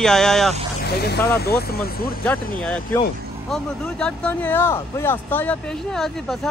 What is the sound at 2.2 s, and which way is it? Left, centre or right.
Speech, centre.